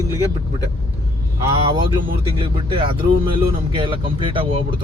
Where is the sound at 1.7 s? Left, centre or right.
Centre.